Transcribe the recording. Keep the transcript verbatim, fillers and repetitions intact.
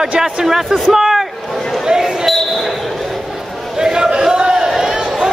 Justin, wrestle smart.